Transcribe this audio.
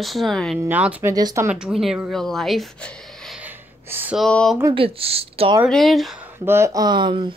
This is an announcement. This time I'm doing it in real life. So I'm gonna get started, but.